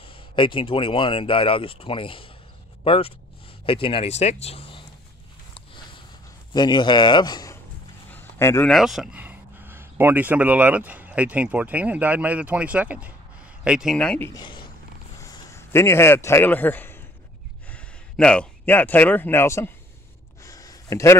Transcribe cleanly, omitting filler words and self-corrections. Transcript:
1821, and died August 21st, 1896. Then you have Andrew Nelson, born December the 11th, 1814, and died May the 22nd, 1890. Then you have Taylor Nelson. And Taylor